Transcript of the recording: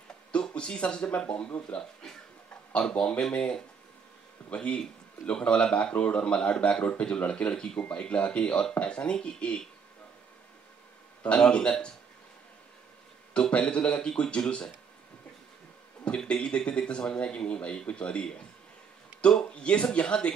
तो उसी हिसाब से जब मैं बॉम्बे उतरा और बॉम्बे में वही लोखंडवाला बैक रोड और मलाड बैक रोड पे जो लड़के लड़की को बाइक लगा के, और ऐसा नहीं कि एक अनगिनत, तो पहले तो लगा कि कोई जुलूस है, फिर डेली देखते देखते समझ में आया कि नहीं भाई कुछ और ही है। तो ये सब यहाँ।